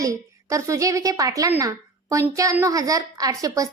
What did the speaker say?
तर सुजय विखे पाटलांना 95,835.